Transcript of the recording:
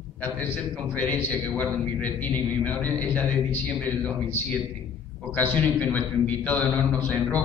La tercera conferencia que guardo en mi retina y mi memoria es la de diciembre del 2007, ocasión en que nuestro invitado de honor nos honró.